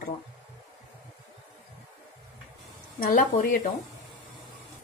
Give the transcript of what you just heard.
நல்லா பொரியட்டும்.